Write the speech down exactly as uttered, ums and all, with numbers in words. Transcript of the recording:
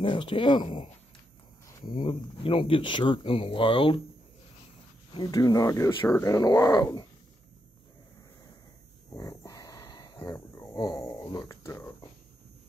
Nasty animal. You don't get shirt in the wild. You do not get shirt in the wild. Well, there we go. Oh, look at that.